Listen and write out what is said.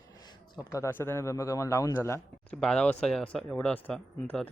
So आपला अशा त्याने ब्रह्मकमळ लावून झाला. 12 वाजता असं एवढा असता. नंतर.